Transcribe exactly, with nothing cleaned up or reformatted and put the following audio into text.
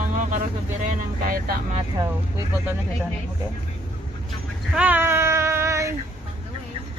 Karo supire nang Kai Tak Madau. Kuwi fotone sudah, oke. Hai.